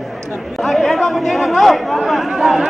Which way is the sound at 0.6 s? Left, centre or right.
Centre.